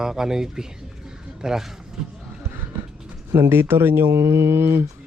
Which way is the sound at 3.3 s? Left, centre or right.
Right.